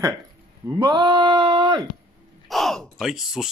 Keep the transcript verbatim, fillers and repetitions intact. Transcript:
うまーい。はい、そし